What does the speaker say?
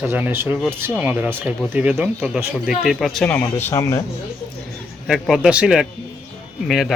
জানিয়ে শুরু করছি আমাদের আজকের প্রতিবেদন। তো দর্শক দেখতেই পাচ্ছেন আমাদের সামনে এক পদ্মাশীল এক মেয়ে।